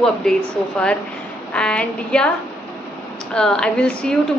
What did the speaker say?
Updates so far. And yeah, I will see you tomorrow.